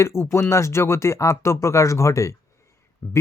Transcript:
উপন্যাস জগতে আত্মপ্রকাশ ঘটে।